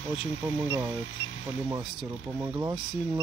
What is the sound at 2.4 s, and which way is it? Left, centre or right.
Speech, centre.